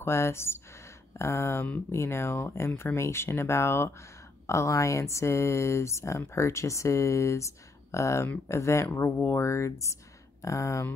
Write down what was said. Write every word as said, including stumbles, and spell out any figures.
Quest, um, you know, information about alliances, um, purchases, um, event rewards, um,